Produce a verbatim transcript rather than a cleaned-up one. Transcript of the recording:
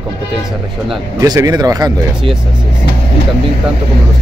Competencia regional, ¿no? Ya se viene trabajando ya. Así es, así es. Y también tanto como los